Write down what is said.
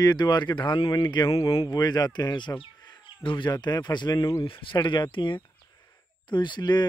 ये दीवार के धान वन गेहूँ वेहूँ बोए जाते हैं, सब डूब जाते हैं, फसलें सड़ जाती हैं। तो इसलिए।